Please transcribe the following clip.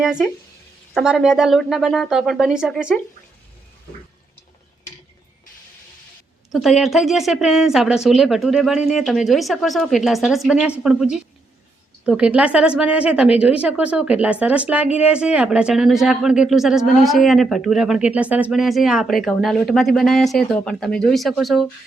છે. તમારે મેદા લોટના બનાવો તો પણ બની શકે છે. તો તૈયાર થઈ જશે ફ્રેન્ડ્સ આપણા છોલે ભટુરે બનીને. તમે જોઈ શકો છો કેટલા સરસ બન્યા છે. પણ પૂજી તો કેટલા સરસ બન્યા છે, તમે જોઈ શકો છો કેટલા સરસ લાગી રહ્યા છે. આપણા ચણાનું શાક પણ કેટલું સરસ બન્યું છે અને ભટુરા પણ કેટલા સરસ બન્યા છે. આ આપણે ઘઉંના લોટમાંથી બનાવ્યા છે તો પણ તમે જોઈ શકો છો.